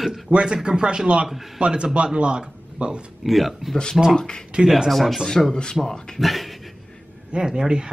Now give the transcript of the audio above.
Where it's like a compression lock, but it's a button lock, both. Yeah. The smock. Two things at once. So the smock. Yeah, they already